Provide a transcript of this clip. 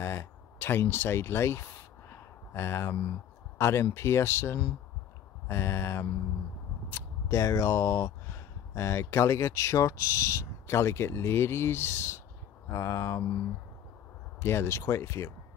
Tyneside Life, Adam Pearson, there are Gallowgate shirts, Gallowgate ladies, yeah, there's quite a few.